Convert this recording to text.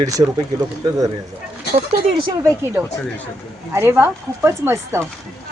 150 रुपये किलो फक्त दर याचा. फक्त 150 रुपये किलो. फक्त 150 रुपये. अरे वा, खूपच मस्त.